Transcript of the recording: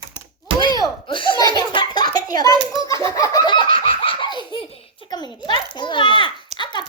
뭐예요? 잠깐만요. 잠깐만요. 빵꾸가 아까.